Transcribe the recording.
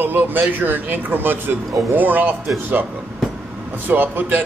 A little measuring increments of worn off this sucker. So I put that